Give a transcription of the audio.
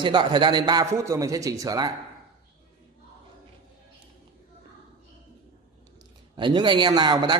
Sẽ đợi thời gian đến 3 phút rồi mình sẽ chỉnh sửa lại. Đấy, những anh em nào mà đang